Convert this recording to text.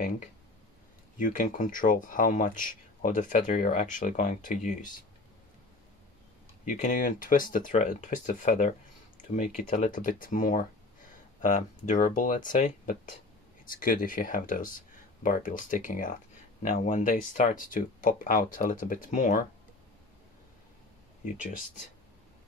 You can control how much of the feather you're actually going to use. You can even twist the feather to make it a little bit more durable, let's say, but it's good if you have those barbules sticking out. Now when they start to pop out a little bit more, you just